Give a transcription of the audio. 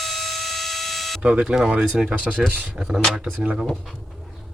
আপনারা দেখলেন আমার এই শ্রেণীর কাজটা শেষ। এখন আমি আরেকটা শ্রেণী লাগাবো।